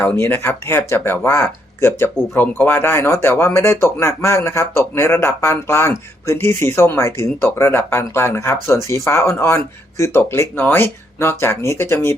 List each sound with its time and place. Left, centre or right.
0.0 s speech: left